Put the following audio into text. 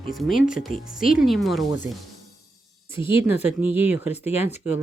І зменшити сильні морози. Згідно з однією християнською